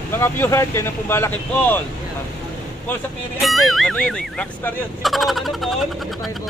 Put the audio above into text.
Mga pure heart, kayo nang pumala kay Paul. Paul sa Piri. Ay, hindi. Ano yun eh? Rockstar yun. Si Paul, ano Paul?